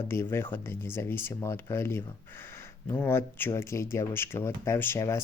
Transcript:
И выхода, независимо от проливов. Ну от, чуваки і девушки, от перший раз.